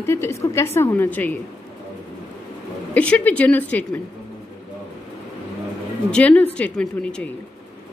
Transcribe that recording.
तो इसको कैसा होना चाहिए? It should be general statement, general statement होनी चाहिए।